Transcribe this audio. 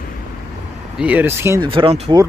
Er is geen verantwoordelijkheid.